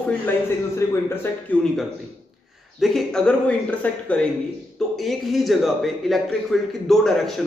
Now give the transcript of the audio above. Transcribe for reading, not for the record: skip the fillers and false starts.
Field lines एक दूसरे को इंटरसेक्ट क्यों नहीं करती? देखिए, अगर वो इंटरसेक्ट करेंगी तो एक ही जगह पे इलेक्ट्रिक फील्ड की दो डायरेक्शन।